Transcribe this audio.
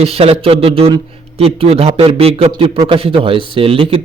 সালের 14 জুন তৃতীয় ধাপের বিজ্ঞপ্তি প্রকাশিত হয়েছে। লিখিত।